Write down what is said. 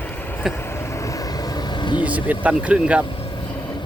21 ตันครึ่งครับ